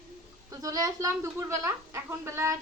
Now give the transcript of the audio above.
তো চলে আসলাম দুপুরবেলা, এখন বেলা।